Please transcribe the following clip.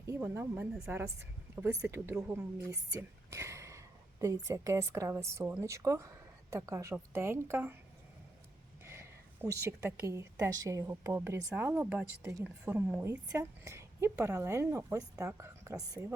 І вона в мене зараз висить у другому місці. Дивіться, яке яскраве сонечко, така жовтенька. Кущик такий, теж я його пообрізала, бачите, він формується. І паралельно ось так красиво.